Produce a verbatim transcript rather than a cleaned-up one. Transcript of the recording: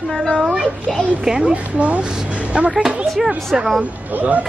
Marshmallow. Candy floss. Ja, maar kijk wat ze hier hebben, Serran. Wat dan?